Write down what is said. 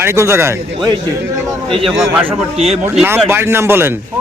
বাড়ি কোন জায়গায়? ওই যে এই যে পার্শ্ববর্তী এই মসজিদ। নাম, বাড়ির নাম বলেন।